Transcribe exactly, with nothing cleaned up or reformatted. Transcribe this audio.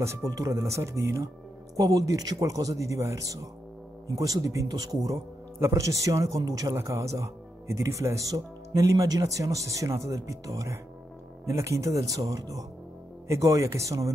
La sepoltura della sardina, qua vuol dirci qualcosa di diverso. In questo dipinto scuro, la processione conduce alla casa e di riflesso nell'immaginazione ossessionata del pittore, nella Quinta del Sordo. E Goya che sono venuti.